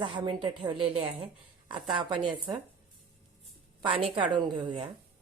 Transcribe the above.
10 मिनटं ठेवलेले आहे. आता आपण याचं पाणी काढून घेऊया.